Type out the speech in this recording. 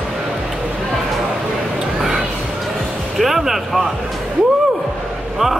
Damn, that's hot. Woo!